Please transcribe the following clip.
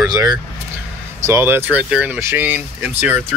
There. So all that's right there in the machine. MCR3